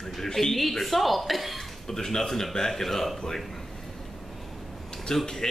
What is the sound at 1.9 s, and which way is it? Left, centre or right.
A man's voice, centre.